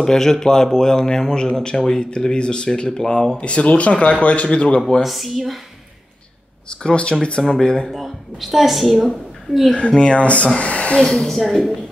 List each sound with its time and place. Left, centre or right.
0.0 s speech: centre
3.4 s speech: left
5.0 s a woman's voice: centre
6.7 s speech: left
7.9 s a woman's voice: centre
9.8 s speech: left
11.1 s speech: centre